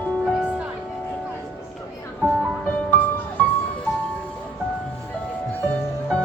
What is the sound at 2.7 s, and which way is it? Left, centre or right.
Music, centre.